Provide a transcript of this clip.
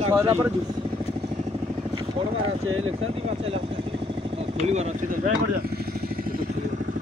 ସରିଲା ପରେ ଯିବୁ। ପଢ଼ବାର ଅଛି, ଇଲେକ୍ସନ 2 ମାସ ହେଲା। ଖୋଲିବାର ଅଛି ତ।